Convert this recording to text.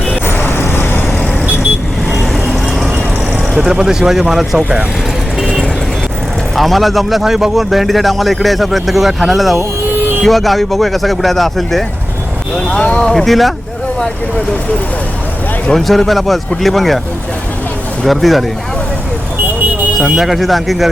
छत्रपती शिवाजी महाराज चौक आहे. आम्हाला जमल्यास आम्ही बघू दहीहंडीच्या टायमाला इकडे यायचा प्रयत्न करू, ठाण्याला जाऊ किंवा गावी बघूया कसं काय कुठे आता असेल ते. कितीला? 200 रुपयाला बस, कुठली पण घ्या. गर्दी झाली संध्याकाळची तर आणखीन गर्दी.